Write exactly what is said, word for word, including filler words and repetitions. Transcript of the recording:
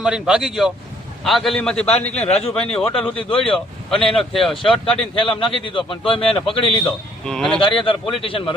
મારીને ભાગી ગયો. આ ગલીમાંથી બહાર નીકળીને રાજુભાઈની હોટલ સુધી દોડ્યો અને એનો થ- શર્ટ કાઢીને થેલામાં નાખી દીધો, પણ તોય મેં એને પકડી લીધો અને ગારિયાધાર પોલીસ સ્ટેશનમાં.